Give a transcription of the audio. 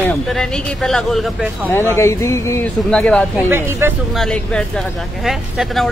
हम। तो नहीं कि पहला गोलगप्पे खाऊंगा। मैंने कही थी कि सुखना के बाद खाएंगे। इबे सुखना लेक बैठ जगह जाके है।